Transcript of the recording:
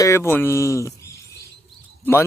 일본이.